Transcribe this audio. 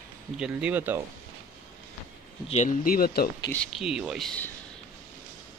जल्दी बताओ, जल्दी बताओ किसकी वॉइस।